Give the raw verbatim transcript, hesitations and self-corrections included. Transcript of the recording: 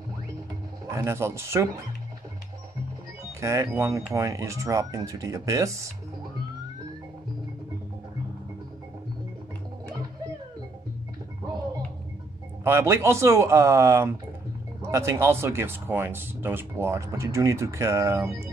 And that's all the soup. Okay, one coin is dropped into the abyss. Oh, I believe also, um, that thing also gives coins, those blocks, but you do need to um,